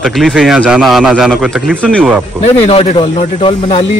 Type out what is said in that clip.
तकलीफ है यहाँ जाना आना जाना, कोई तकलीफ तो नहीं हुआ आपको? नहीं नहीं, not at all, not at all. Manali.